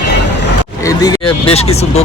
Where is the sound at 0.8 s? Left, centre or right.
Centre.